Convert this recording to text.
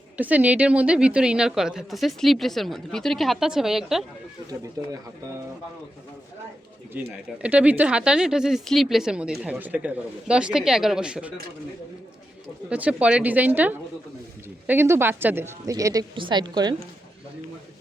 এটা হচ্ছে নেটের মধ্যে, ভিতরে ইনার করা থাকতেছে, স্লিভলেসের মধ্যে। ভিতরে কি হাতা আছে ভাই একটা? এটা ভিতরে হাতা জি না, এটা এটা ভিতরে হাতা নেই, এটা হচ্ছে স্লিভলেসের মধ্যেই থাকবে। 10 থেকে 11 বছর। 10 থেকে 11 বছর। এটা হচ্ছে পরের ডিজাইনটা, এটা কিন্তু বাচ্চাদের। দেখি এটা একটু সাইড করেন।